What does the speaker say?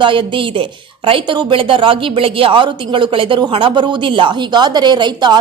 ಸಮುದಾಯದ್ದೇ ಇದೆ. ರೈತರು ಬೆಳೆದ ರಾಗಿ ಬೆಳೆಗೆ 6 ತಿಂಗಳು ಕಳೆದರೂ ಹಣ ಬರುವುದಿಲ್ಲ. ಹೀಗಾದರೆ ರೈತ.